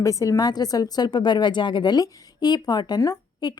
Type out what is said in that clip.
ಬಿಸಿಲು ಮಾತ್ರ ಸ್ವಲ್ಪ ಸ್ವಲ್ಪ ಬರುವ ಜಾಗದಲ್ಲಿ ಈ ಪಾಟನ್ನು.